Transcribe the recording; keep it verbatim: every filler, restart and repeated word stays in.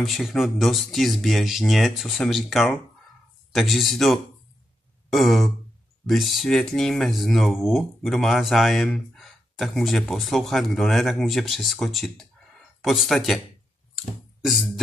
Všechno dosti zběžně, co jsem říkal, takže si to uh, vysvětlíme znovu. Kdo má zájem, tak může poslouchat, kdo ne, tak může přeskočit. V podstatě zde.